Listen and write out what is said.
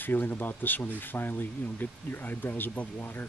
Feeling about this one, they finally, get your eyebrows above water?